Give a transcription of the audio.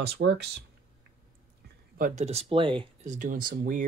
Works, but the display is doing some weird.